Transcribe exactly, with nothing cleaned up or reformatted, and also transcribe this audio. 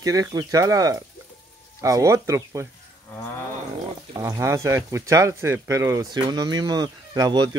Quiere escuchar a, a otro, pues. Ah. Ajá, o sea, escucharse, pero si uno mismo, la voz de